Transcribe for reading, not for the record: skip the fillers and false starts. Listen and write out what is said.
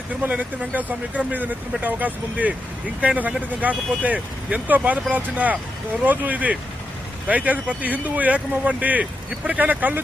తిరుమల నెత్తిన వెంకటేశ్వర స్వామి విగ్రహం మీద నెత్తిన పెట్టే అవకాశం ఉంది. ఇంకైనా సంఘటితం కాకపోతే ఎంతో బాధపడాల్సిన రోజు ఇది. దయచేసి ప్రతి హిందువు ఏకమవ్వండి. ఇప్పటికైనా కళ్ళు.